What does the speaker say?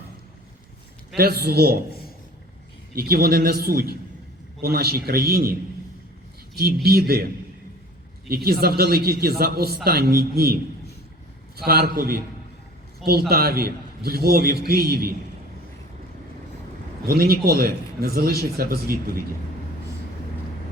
Те зло, яке вони несуть по нашій країні, ті біди, які завдали тільки за останні дні в Харкові, в Полтаві, в Львові, в Києві, вони ніколи не залишаться без відповіді.